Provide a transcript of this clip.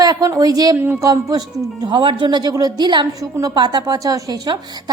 এখন ওই যে কম্পোস্ট হওয়ার জন্য যেগুলো দিলাম শুকনো পাতা পচা সেই সব।